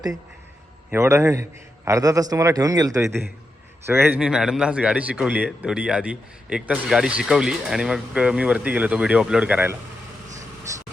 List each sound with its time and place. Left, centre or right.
0.9 s a man's voice: centre